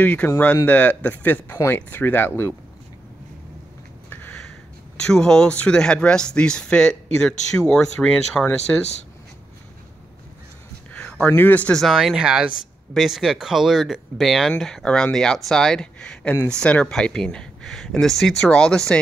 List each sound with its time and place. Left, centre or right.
0.0 s speech: centre
4.9 s speech: centre
10.9 s a sound: centre
11.3 s speech: left
11.9 s speech: centre